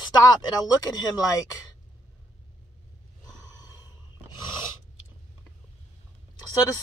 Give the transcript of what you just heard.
Stop and I look at him like, so the